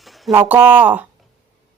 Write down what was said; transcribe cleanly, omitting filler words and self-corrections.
แล้วก็